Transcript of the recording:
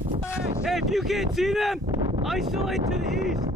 Hey, if you can't see them, isolate to the east.